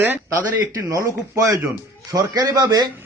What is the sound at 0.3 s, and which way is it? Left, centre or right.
A man's voice, right.